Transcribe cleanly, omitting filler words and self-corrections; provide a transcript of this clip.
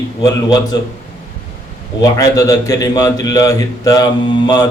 والوتر وعدد كلمات الله التامات.